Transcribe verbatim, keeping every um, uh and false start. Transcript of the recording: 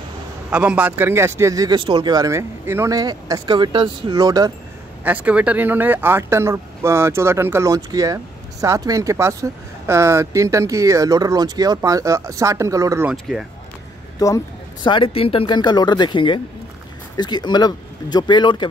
अब हम बात करेंगे S T L G के स्टॉल के बारे में। इन्होंने excavators loader, excavator इन्होंने आठ टन और चौदह टन का लॉन्च किया है। साथ में इनके पास तीन टन की लोडर लॉन्च किया है और पाँच सात टन का लोडर लॉन्च किया है। तो हम साढ़े तीन टन का इनका लोडर देखेंगे। इसकी मतलब जो पे लोड।